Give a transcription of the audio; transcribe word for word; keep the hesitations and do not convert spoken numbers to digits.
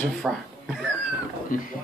Front.